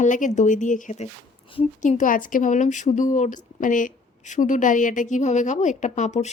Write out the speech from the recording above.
লাগে দই দিয়ে খেতে, কিন্তু আজকে ভাবলাম শুধু ওর মানে শুধু ডালিয়াটা কীভাবে খাবো, একটা পাঁপড়।